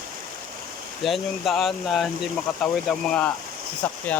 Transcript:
Yan yung daan na hindi makatawid ang mga sasakyan.